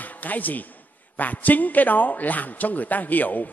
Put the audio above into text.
cái gì. Và chính cái đó làm cho người ta hiểu.